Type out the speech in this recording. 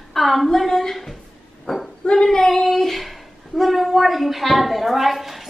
Lemonade, lemon water, you have that, all right?